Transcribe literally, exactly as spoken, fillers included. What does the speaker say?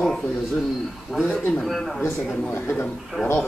يظل دائما جسدا واحدا ورافعا.